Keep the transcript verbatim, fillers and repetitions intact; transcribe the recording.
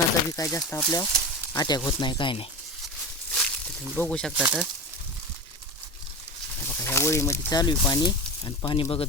आता बी काय जास्त आपल्या अटॅक होत नाही, काय नाही. तर तुम्ही बघू शकता. तर हे बघा, ह्या वळीमध्ये चालू आहे पाणी आणि पाणी बघत.